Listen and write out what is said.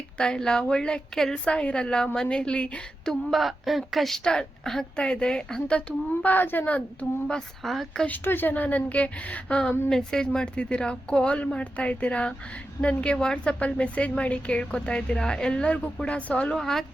ಸಿಗ್ತಾ ಇಲ್ಲ, ಒಳ್ಳೆ ಕೆಲಸ ಇರಲ್ಲ, ಮನೆಯಲ್ಲಿ ತುಂಬ ಕಷ್ಟ ಆಗ್ತಾಯಿದೆ ಅಂತ ತುಂಬ ಜನ, ತುಂಬ ಸಾಕಷ್ಟು ಜನ ನನಗೆ ಮೆಸೇಜ್ ಮಾಡ್ತಿದ್ದೀರಾ, ಕಾಲ್ ಮಾಡ್ತಾಯಿದ್ದೀರಾ, ನನಗೆ ವಾಟ್ಸಪ್ಪಲ್ಲಿ ಮೆಸೇಜ್ ಮಾಡಿ ಕೇಳ್ಕೊತಾ ಇದ್ದೀರಾ. ಎಲ್ಲರಿಗೂ ಕೂಡ ಸಾಲ್ವ್.